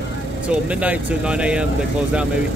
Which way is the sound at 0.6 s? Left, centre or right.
Centre.